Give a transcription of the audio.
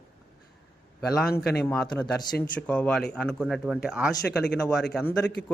వెలాంకని మాతను దర్శించుకోవాలి అనుకున్నటువంటి ఆశ కలిగిన వారికి అందరికీ.